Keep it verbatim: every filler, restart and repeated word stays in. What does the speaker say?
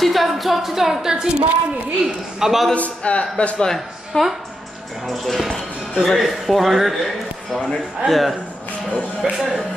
twenty twelve, twenty thirteen Miami Heat. I bought this at Best Buy. Huh? How much was it? It was like four hundred. four hundred? Yeah.